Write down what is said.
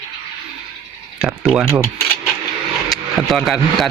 จับตัวครับผม ขั้นตอนการ